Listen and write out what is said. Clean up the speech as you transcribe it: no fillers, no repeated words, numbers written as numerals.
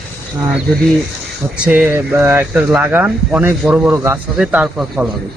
যদি হচ্ছে একটা লাগান, অনেক বড় বড় গাছ হবে, তারপর ফল হবে।